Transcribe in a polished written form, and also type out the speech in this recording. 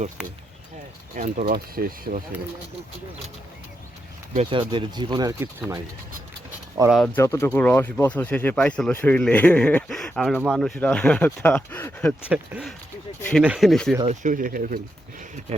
করছে। এখন তো রস শেষ, রসের বেচারাদের জীবনে আর কিচ্ছু নাই। ওরা যতটুকু রস বছর শেষে পাইছিল শরীরে, আমরা মানুষরা তা হচ্ছে ছিনাই নিছি, শুষে খাই ফেলি।